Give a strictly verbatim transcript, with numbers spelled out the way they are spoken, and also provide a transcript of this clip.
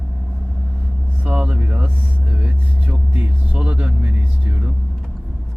Sağlı biraz. Evet, çok değil. Sola dönmeni istiyorum.